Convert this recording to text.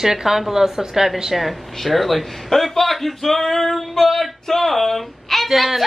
Sure to comment below, subscribe, and share. Share, like, if I could turn back time.